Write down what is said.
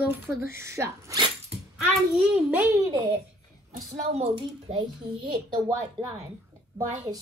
Go for the shot. And he made it. A slow-mo replay, he hit the white line by his